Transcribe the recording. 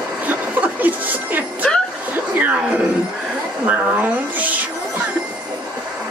Holy shit.